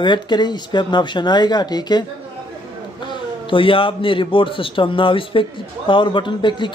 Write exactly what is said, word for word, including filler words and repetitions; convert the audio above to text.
Wait करें, इस पर अपना ऑप्शन आएगा, ठीक है। तो यह आपने reboot system now, इस पर पावर बटन पे क्लिक।